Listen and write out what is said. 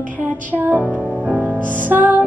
Catch up.